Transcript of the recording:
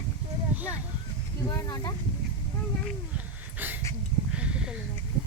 কি করে 9টা?